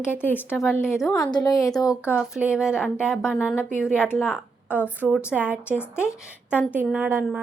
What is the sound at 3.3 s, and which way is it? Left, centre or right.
Speech, centre.